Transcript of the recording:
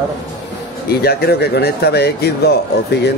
Y ya creo que con esta BX2 o siguiente.